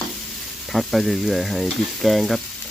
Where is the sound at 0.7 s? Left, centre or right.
Centre.